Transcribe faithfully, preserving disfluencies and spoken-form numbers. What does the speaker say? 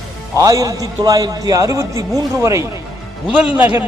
ஆயிரத்தி தொள்ளாயிரத்தி அறுபத்தி மூன்று வரை முதல் நகர்.